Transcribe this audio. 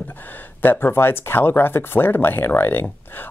That provides calligraphic flair to my handwriting.